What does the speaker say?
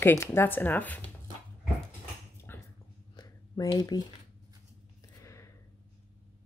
Okay, that's enough. Maybe.